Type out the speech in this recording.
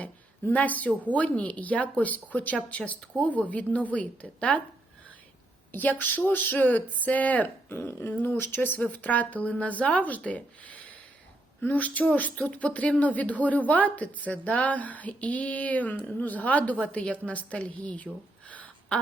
На сьогодні якось хоча б частково відновити, так? Якщо ж це, ну, щось ви втратили назавжди, ну що ж, тут потрібно відгорювати це, да, і, ну, згадувати як ностальгію.